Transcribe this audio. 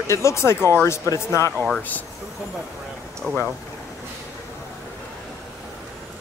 It looks like ours, but it's not ours. It'll come back around. Oh well.